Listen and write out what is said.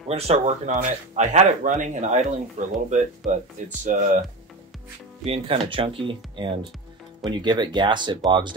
We're gonna start working on it. I had it running and idling for a little bit, but it's being kind of chunky, and when you give it gas, it bogs